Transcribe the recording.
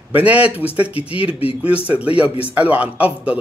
بنات وستات كتير بيجوا الصيدلية وبيسالوا عن أفضل.